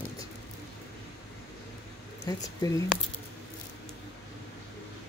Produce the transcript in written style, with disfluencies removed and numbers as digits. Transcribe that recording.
That's pretty.